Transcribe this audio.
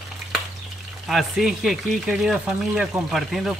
Así que aquí, querida familia, compartiendo